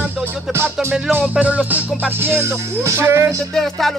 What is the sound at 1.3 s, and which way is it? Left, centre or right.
Music, centre.